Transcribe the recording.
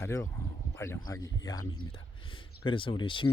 사료로 활용하기 위함입니다. 그래서 우리.